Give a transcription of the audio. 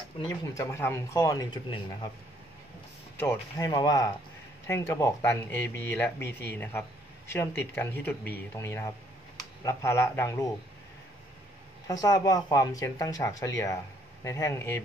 วันนี้ผมจะมาทำข้อ 1.1 นะครับ โจทย์ให้มาว่าแท่งกระบอกตัน AB และ BC นะครับ เชื่อมติดกันที่จุด B ตรงนี้นะครับ รับภาระดังรูป ถ้าทราบว่าความเค้นตั้งฉากเฉลี่ยในแท่ง AB